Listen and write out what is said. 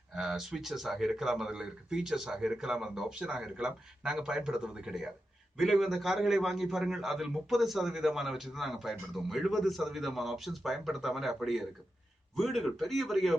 சுவிட்சஸாக இருக்கலாம், அதில் இருக்க ஃபீச்சர்ஸாக இருக்கலாம், அந்த ஆப்ஷனாக இருக்கலாம், நாங்க பயன்படுத்துவது கிடையாது. விலை உயர்ந்த கார்களை வாங்கி பாருங்கள், அதில் 30% தான் நாங்க பயன்படுத்துவோம். 70% ஆப்ஷன்ஸ் பயன்படுத்தாமல் அப்படியே இருக்கும். வீடுகள் பெரிய பெரிய